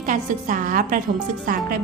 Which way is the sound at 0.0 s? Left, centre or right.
Right.